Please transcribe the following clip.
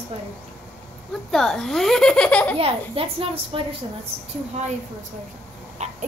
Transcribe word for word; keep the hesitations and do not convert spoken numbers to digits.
Spider. What the? Yeah, that's not a spider sound. That's too high for a spider sound.